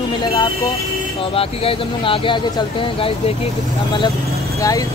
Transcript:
मिलेगा आपको। और बाकी गाइस हम लोग आगे आगे चलते हैं। गाइस देखिए मतलब गाइस।